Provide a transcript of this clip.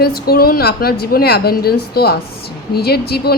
করুন, আপনার জীবনে অ্যাবান্ডেন্স তো আসছে। নিজের জীবন।